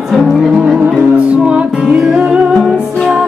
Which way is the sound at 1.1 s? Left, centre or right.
Centre.